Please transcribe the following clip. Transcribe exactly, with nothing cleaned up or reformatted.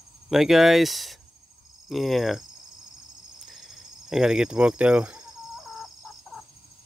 Right, guys? Yeah. I gotta get to work, though.